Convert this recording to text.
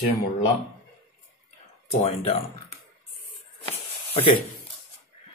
Point ആണ്. Okay.